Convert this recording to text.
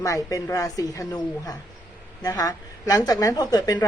ม่เป็นราศีธนูค่ะ นะคะ หลังจากนั้นพอเกิดเป็น